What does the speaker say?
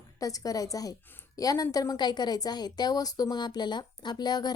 Touch करायचं आहे. यानंतर मग काय करायचं आहे, त्या वस्तू मग आपल्याला आपल्या घरात.